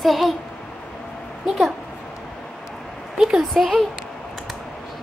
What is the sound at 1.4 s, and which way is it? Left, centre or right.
Speech, centre.